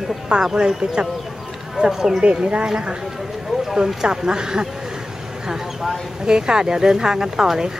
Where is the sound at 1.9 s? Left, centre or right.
Centre.